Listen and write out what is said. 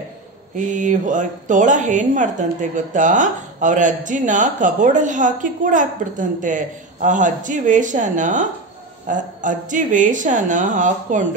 ಈ ತೋಳ ಏನು ಮಾಡ್ತಂತೆ ಗೊತ್ತಾ? ಅವರ ಅಜ್ಜಿನ ಕಬೋರ್ಡಲ್ಲಿ ಹಾಕಿ ಕೂಡ ಹಾಕ್ಬಿಡ್ತಂತೆ. ಆ ಅಜ್ಜಿ ವೇಷನ ಹಾಕ್ಕೊಂಡು.